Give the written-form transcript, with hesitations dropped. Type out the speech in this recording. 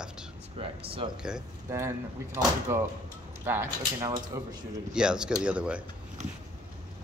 That's correct. So okay. Then we can also go back. Okay, now let's overshoot it again. Yeah, let's go the other way.